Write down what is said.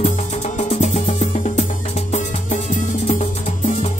(no speech)